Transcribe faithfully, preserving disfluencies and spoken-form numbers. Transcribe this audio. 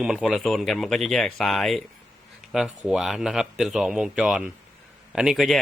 มันคนละโซนกันมันก็จะแยกซ้าย และขวานะครับ เป็นสองวงจร อันนี้ก็แยก